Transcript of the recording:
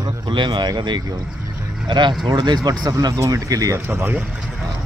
खुले में आएगा देखियो। अरे छोड़ दे इस व्हाट्सएप ना 2 मिनट के लिए। व्हाट्सएप आ गया।